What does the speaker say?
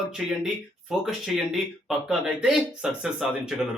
చేయండి, ఫోకస్ చేయండి, పక్కాగైతే సక్సెస్ సాధించగలరు.